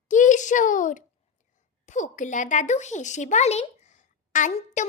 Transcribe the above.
কিশোর। ফোকলা দাদু হেসে বলেন, আন্ত।